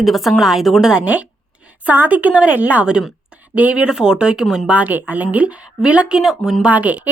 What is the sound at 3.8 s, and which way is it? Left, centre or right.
Speech, centre.